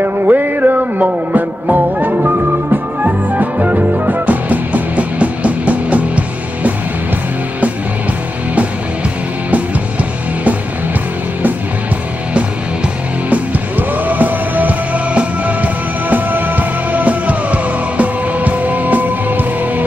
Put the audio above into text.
Wait a moment more.